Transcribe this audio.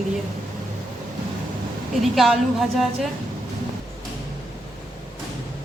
দিয়ে। এদিকে আলু ভাজা আছে।